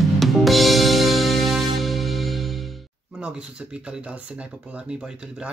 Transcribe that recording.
Mnogi su se pitali da li se najpopularniji voditelj vraća.